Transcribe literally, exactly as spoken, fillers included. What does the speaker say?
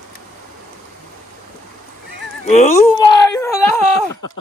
うまいよな。